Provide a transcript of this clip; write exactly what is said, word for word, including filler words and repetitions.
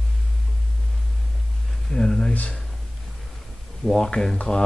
And a nice walk-in closet.